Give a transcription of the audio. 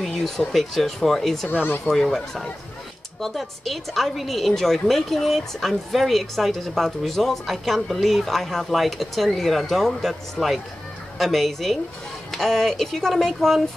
Useful pictures for Instagram or for your website. Well, that's it. I really enjoyed making it. I'm very excited about the results. I can't believe I have like a 10 lira dome. That's like amazing. If you're gonna make one.